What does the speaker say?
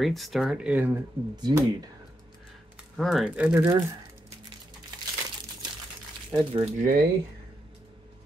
Great start indeed. All right, editor Edgar J.